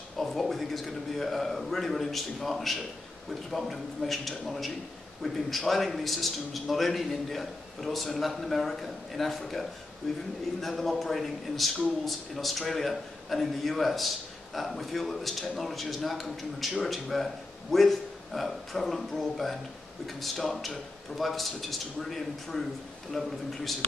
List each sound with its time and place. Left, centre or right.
0.2 s a man's voice: centre